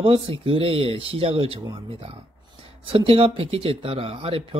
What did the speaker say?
서비스 거래의 시작을 제공합니다. 선택한 패키지에 따라 아래 표.